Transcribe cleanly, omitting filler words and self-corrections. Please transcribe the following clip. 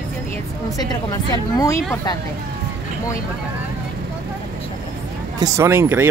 Y es un centro comercial muy importante, muy importante. Qué zona increíble.